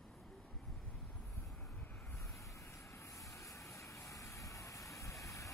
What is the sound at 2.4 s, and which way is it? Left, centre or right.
Vehicle, left.